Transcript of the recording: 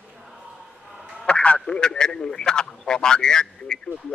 Waxaa soo celcelinaya shacabka Soomaaliyeed ee Etoobiya.